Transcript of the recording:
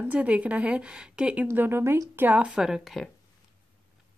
से देखना है कि इन दोनों में क्या फ़र्क है।